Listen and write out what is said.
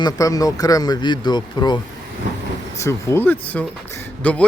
Напевно, окреме відео про цю вулицю. Доволі